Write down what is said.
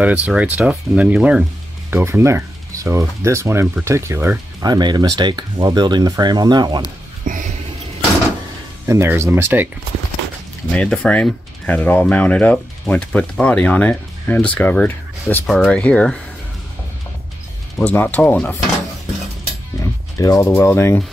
That it's the right stuff, and then you learn. Go from there. So this one in particular, I made a mistake while building the frame on that one. And there's the mistake. Made the frame, had it all mounted up, went to put the body on it, and discovered this part right here was not tall enough. Did all the welding.